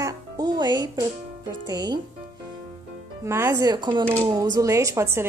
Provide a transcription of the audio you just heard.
Whey Protein. Mas como eu não uso leite, pode ser